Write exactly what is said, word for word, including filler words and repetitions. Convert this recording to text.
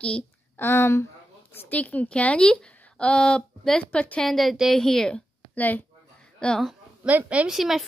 Um, sticking candy. Uh, let's pretend that they're here. Like, no, let, let me see my.